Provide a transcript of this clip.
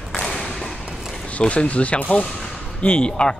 手伸直向后，1、2。